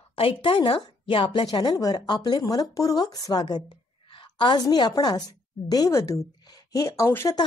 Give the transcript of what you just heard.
ऐकताय ना या आपल्या चॅनलवर आपले मनपूर्वक स्वागत. आज मी आपणास देवदूत ही अंशतः.